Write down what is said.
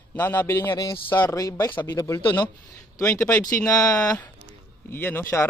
Na nabili niya rin sa Ray Bikes, available to, no? 25C na yan, no? Shout.